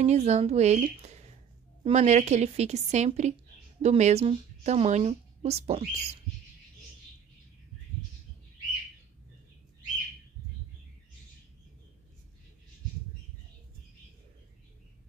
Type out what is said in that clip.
Organizando ele de maneira que ele fique sempre do mesmo tamanho os pontos.